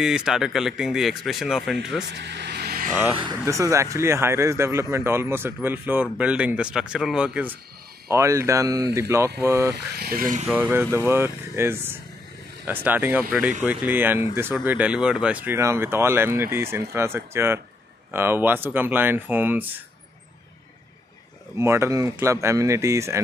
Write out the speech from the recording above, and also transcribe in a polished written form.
Started collecting the expression of interest. This is actually a high-rise development, almost a 12-floor building. The structural work is all done, the block work is in progress, the work is starting up pretty quickly, and this would be delivered by Shriram with all amenities, infrastructure, Vastu compliant homes, modern club amenities and